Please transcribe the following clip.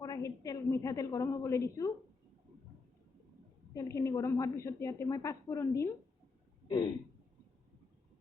কেৰাহীত তেল, মিঠাতেল গৰম হ'বলৈ দিছোঁ। তেলখিনি গৰম হোৱাৰ পিছত ইয়াতে মই পাঁচফোৰণ দিম।